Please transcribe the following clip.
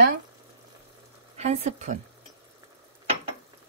한 스푼.